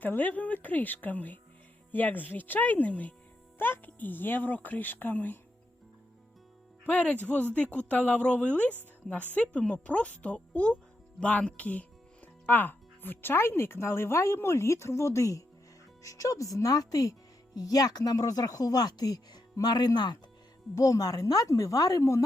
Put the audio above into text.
Металевими кришками, як звичайними, так і єврокришками. Перець, гвоздику та лавровий лист насипемо просто у банки, а в чайник наливаємо літр води, щоб знати, як нам розрахувати маринад, бо маринад ми варимо.